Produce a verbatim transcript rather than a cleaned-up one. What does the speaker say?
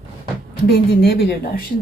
Beni dinleyebilirler. Şimdi